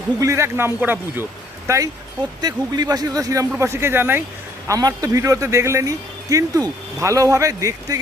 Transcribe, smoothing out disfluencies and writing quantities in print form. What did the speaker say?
হুগলির এক নামকরা পুজো। তাই প্রত্যেক হুগলিবাসী তথা শ্রীরামপুরবাসীকে জানাই, আমার তো ভিডিওতে দেখলেনই, কিন্তু ভালোভাবে দেখতে।